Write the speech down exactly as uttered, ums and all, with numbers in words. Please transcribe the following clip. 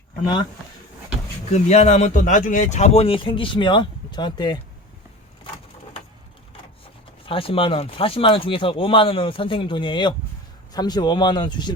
하나, 그 미안함은 또 나중에 자본이 생기시면 저한테 사십만 원, 사십만 원 중에서 오만 원은 선생님 돈이에요. 삼십오만 원 주실.